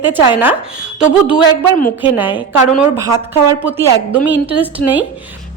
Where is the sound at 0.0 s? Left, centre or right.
Centre.